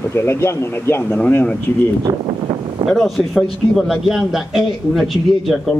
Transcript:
Perché la ghianda è una ghianda, non è una ciliegia. Però se fai schifo alla ghianda è una ciliegia con